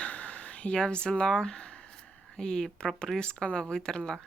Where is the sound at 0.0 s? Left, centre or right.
Left.